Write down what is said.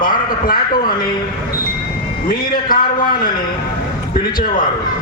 భారత ప్లాటో అని, మీరే కార్వాన్ అని పిలిచేవారు.